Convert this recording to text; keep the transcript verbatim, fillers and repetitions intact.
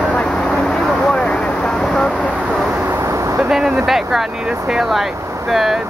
Like, you can hear the water and it sounds so peaceful. But then in the background you just hear like the